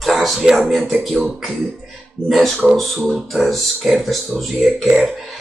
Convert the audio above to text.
Traz realmente aquilo que nas consultas, quer da astrologia, quer